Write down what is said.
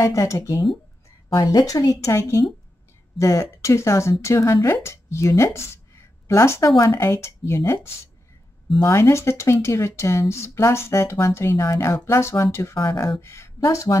That again by literally taking the 2,200 units plus the 18 units minus the 20 returns plus that 1390 plus 1250 plus 1.